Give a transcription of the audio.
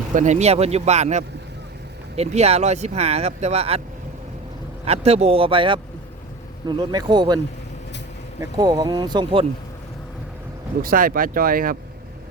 เพิ่นให้เมียเพิ่นอยู่บ้านครับ NPR 115ครับ แต่ว่าอัดเทอร์โบเข้าไปครับ นุ่นรถแมคโครเพิ่น แมคโครของทรงพล ลูกไส้ปลาจอยครับ